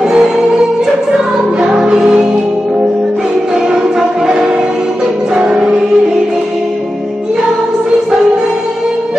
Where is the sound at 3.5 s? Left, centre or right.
Centre.